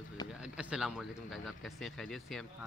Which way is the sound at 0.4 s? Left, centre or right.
Centre.